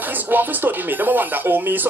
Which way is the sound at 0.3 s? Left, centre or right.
Right.